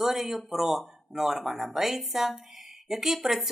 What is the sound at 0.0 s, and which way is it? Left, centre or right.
Speech, centre.